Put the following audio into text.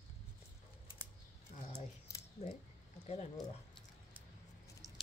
Ahí, ¿ve? Ya queda nueva.